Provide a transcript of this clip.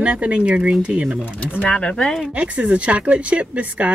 Nothing in your green tea in the morning. Not a thing. Next is a chocolate chip biscotti.